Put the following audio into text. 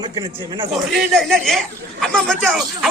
உனக்கு நிச்சயம். என்ன சொல்ற? என்னடி அம்மா மட்டும்.